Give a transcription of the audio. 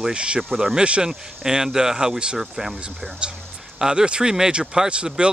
Relationship with our mission and how we serve families and parents. There are three major parts of the building.